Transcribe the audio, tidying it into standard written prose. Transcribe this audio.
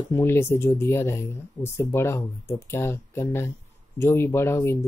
मूल्य से जो दिया रहेगा उससे बड़ा होगा, तो अब क्या करना है, जो भी बड़ा होगा इन।